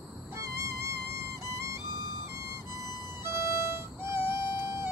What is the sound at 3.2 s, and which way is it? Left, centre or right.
Music, right.